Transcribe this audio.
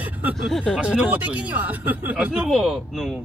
芦ノ湖という的には。芦ノ湖の。